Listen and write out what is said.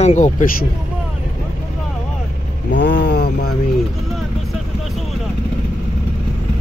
Ancora pesce. Mamma mia.